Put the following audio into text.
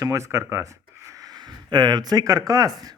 Ось каркас. Цей каркас.